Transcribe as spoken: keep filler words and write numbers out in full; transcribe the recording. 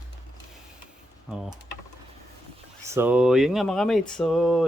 Oh. So, yun nga mga mates. So,